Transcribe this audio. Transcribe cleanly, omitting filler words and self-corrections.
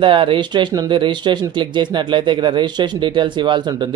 Registration ఉంది. Registration click చేసినట్లయితే ఇక్కడ రిజిస్ట్రేషన్ డీటెయిల్స్ ఇవ్వాల్సి ఉంటుంది.